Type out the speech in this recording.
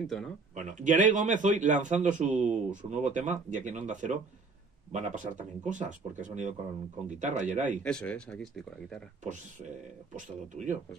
¿No? Bueno, Yeray Gómez hoy lanzando su nuevo tema y aquí en Onda Cero van a pasar también cosas, porque has venido con guitarra, Yeray. Eso es, aquí estoy con la guitarra. Pues todo tuyo. Pues.